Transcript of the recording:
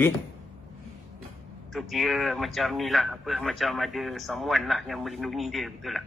Tu kira macam ni lah, apa, macam ada someone lah yang melindungi dia, betul tak?